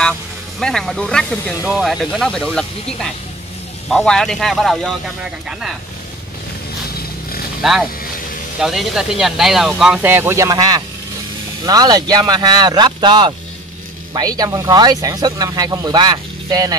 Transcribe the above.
Mấy thằng mà đua rắc trong trường đua đừng có nói về độ lực với chiếc này, bỏ qua nó đi ha. Bắt đầu vô camera cận cảnh nè. Đây, đầu tiên chúng ta sẽ nhìn đây là một con xe của Yamaha. Nó là Yamaha Raptor 700 phân khối, sản xuất năm 2013. Xe này.